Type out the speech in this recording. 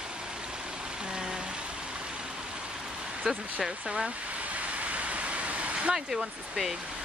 Doesn't show so well. Might do once it's big.